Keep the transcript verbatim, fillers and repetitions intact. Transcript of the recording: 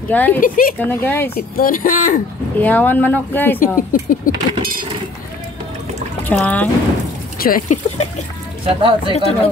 Guys, ito na guys. Ito na. Ihawan manok guys. Oh. Chang. Choy. Shout out sa ikaw.